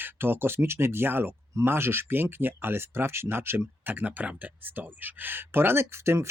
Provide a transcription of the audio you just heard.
To kosmiczny dialog. Marzysz pięknie, ale sprawdź, na czym tak naprawdę stoisz. Poranek w tym